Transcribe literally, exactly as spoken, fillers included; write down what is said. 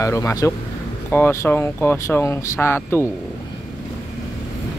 Baru masuk nol nol satu.